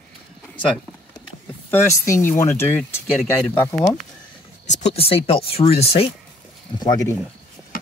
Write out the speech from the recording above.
So the first thing you want to do to get a gated buckle on is put the seatbelt through the seat and plug it in.